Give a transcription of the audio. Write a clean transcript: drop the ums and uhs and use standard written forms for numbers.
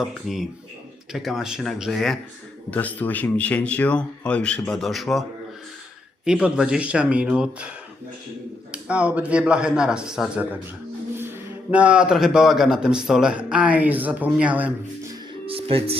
Stopni. Czekam, aż się nagrzeje do 180. O, już chyba doszło. I po 20 minut. A obydwie blachy naraz wsadzę, także. No, trochę bałagan na tym stole. Aj, zapomniałem.